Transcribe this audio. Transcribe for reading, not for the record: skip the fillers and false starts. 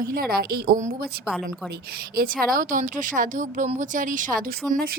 মহিলারা এই অম্বুবাচী পালন করে। এছাড়াও তন্ত্র সাধক, ব্রহ্মচারী, সাধু সন্ন্যাসী।